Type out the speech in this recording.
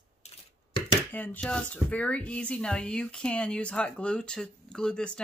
And just very easy. Now you can use hot glue to glue this down.